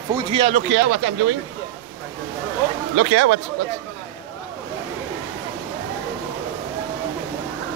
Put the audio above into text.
Food here, look here, what I'm doing. Look here, what's.